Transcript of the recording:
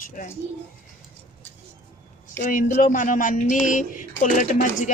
చూడండి. సో ఇందులో మనం అన్నీ పుల్లటి మజ్జిగ.